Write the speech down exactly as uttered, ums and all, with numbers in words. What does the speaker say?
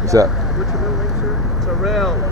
What's up? What's your middle name, sir? Terrell.